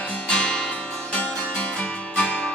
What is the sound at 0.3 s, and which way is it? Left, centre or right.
Music, centre.